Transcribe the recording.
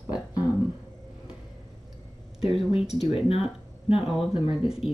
But there's a way to do it. Not all of them are this easy.